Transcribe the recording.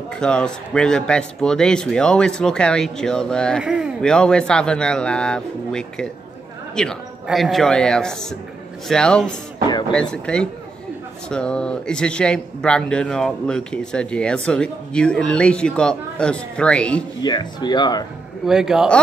Because we're the best buddies, we always look at each other, we always having a laugh, we could, you know, enjoy ourselves, basically. So it's a shame Brandon or Lukey said yeah, so you at least you got us three. Yes, we are. We got.